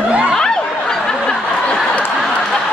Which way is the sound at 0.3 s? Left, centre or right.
Centre.